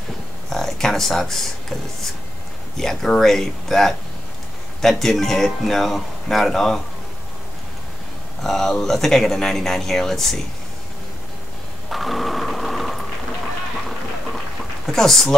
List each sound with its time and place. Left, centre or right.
0.5 s speech: centre
2.8 s speech: centre
8.4 s speech: centre
11.9 s a sound: centre
14.9 s speech: centre